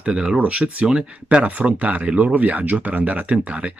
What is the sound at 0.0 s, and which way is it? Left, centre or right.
Speech, centre.